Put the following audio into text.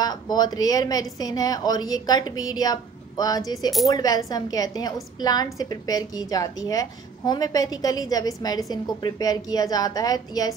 बहुत rare medicine है और ये कट वीड या जिसे ओल्ड बेल्सम कहते हैं उस प्लांट से प्रिपेयर की जाती है। होम्योपैथिकली जब इस मेडिसिन को प्रिपेयर किया जाता है या।